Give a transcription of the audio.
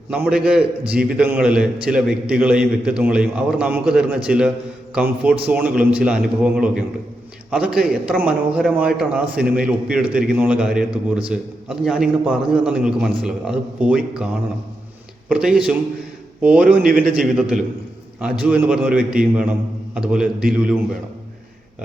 നമ്മുടെയൊക്കെ ജീവിതങ്ങളിലെ ചില വ്യക്തികളെയും വ്യക്തിത്വങ്ങളെയും അവർ നമുക്ക് തരുന്ന ചില കംഫോർട്ട് സോണുകളും ചില അനുഭവങ്ങളും ഒക്കെ ഉണ്ട്. അതൊക്കെ എത്ര മനോഹരമായിട്ടാണ് ആ സിനിമയിൽ ഒപ്പിയെടുത്തിരിക്കുന്നുള്ള കാര്യത്തെക്കുറിച്ച് അത് ഞാനിങ്ങനെ പറഞ്ഞു തന്നാൽ നിങ്ങൾക്ക് മനസ്സിലാവില്ല. അത് പോയി കാണണം. പ്രത്യേകിച്ചും ഓരോ നിവിന്റെ ജീവിതത്തിലും അജു എന്ന് പറയുന്ന ഒരു വ്യക്തിയും വേണം, അതുപോലെ ദിലുലുവും വേണം.